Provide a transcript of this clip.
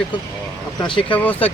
আপনার শিক্ষা ব্যবস্থা।